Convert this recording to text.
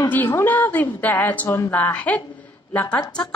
عندي هنا ضفدعة، لاحظ لقد.